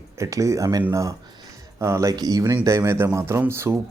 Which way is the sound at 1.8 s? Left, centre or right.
Right.